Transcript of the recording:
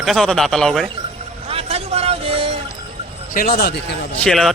कसा होता दाताला वगैरे? शेला दाते, शेला. शेला.